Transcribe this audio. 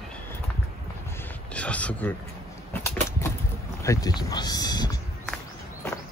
早速入っていきます。